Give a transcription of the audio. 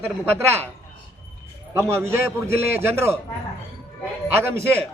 ಮುಖಾಂತರ ನಮ್ಮ ವಿಜಯಪುರ ಜಿಲ್ಲೆಯ ಜನರು ಆಗಮಿಸಿ.